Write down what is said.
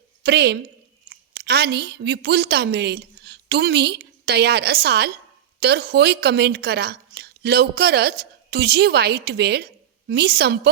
प्रेम आणि विपुलता मिळेल. तुम्ही तयार असाल तर होय कमेंट करा. लवकरच तुझी वाईट वेळ मी संपव.